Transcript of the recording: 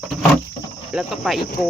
แล้วก็ปลาอีโก